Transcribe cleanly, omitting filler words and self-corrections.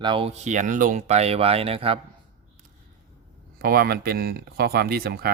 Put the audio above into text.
เราเขียนลงไปไว้นะครับ เพราะว่ามันเป็นข้อความที่สำคัญ